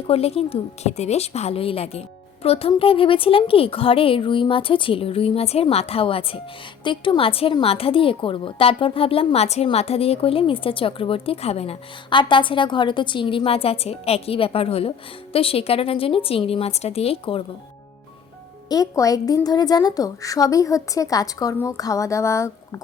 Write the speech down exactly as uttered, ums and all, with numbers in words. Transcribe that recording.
করলে কিন্তু খেতে বেশ ভালোই লাগে। প্রথমটায় ভেবেছিলাম কি ঘরে রুই মাছও ছিল, রুই মাছের মাথাও আছে, তো একটু মাছের মাথা দিয়ে করব। তারপর ভাবলাম মাছের মাথা দিয়ে করলে মিস্টার চক্রবর্তী খাবে না, আর তাছাড়া ঘরে তো চিংড়ি মাছ আছে, একই ব্যাপার হলো, তো সে কারণের জন্য চিংড়ি মাছটা দিয়েই করব। এ কয়েকদিন ধরে জানো তো সবই হচ্ছে কাজকর্ম, খাওয়া দাওয়া।